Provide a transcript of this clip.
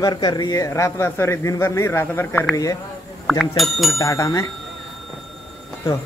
भर कर रही है, रात भर, सॉरी दिन भर नहीं रात भर कर रही है जमशेदपुर टाटा में। तो।